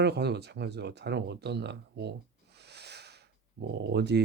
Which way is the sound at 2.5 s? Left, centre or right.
Right.